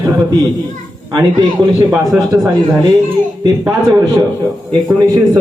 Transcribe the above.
राष्ट्रपती आणि ते 1962 साली झाले. ते 5 वर्ष 1900.